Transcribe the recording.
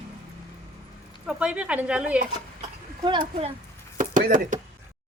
पपई बी खाणं चालू आहे. खुळा खुळा. पपई झाली.